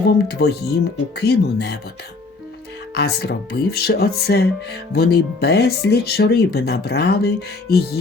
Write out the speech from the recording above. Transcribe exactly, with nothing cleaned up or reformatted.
Твоїм укину невода. А зробивши оце, вони безліч риби набрали і.